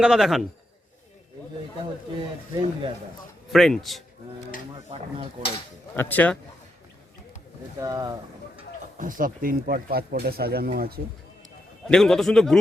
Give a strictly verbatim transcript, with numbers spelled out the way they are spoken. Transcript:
গাঁদা দেখান। এই যে এটা হচ্ছে ফ্রেঞ্চ গাঁদা। ফ্রেঞ্চ। হ্যাঁ, আমার পার্টনার করেছে। আচ্ছা। এটা সব তিন পট পাঁচ পটে সাজানো আছে। দেখুন কত সুন্দর গ্রুপ।